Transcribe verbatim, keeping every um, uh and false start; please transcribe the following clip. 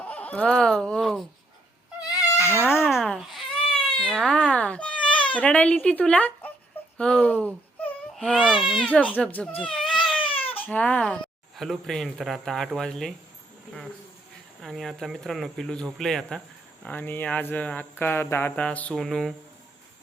हो हो हा हा रडायली ती तुला. हो हो, झोप झोप झोप झोप. हा. हॅलो फ्रेंड, तर आता आठ वाजले आणि आता मित्रांनो पिलू झोपले आता. आणि आज अक्का, दादा, सोनू.